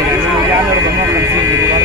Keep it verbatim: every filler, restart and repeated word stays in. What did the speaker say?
دي عامله أربعمية وخمسين جنيه.